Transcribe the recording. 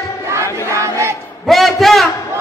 ቦታ።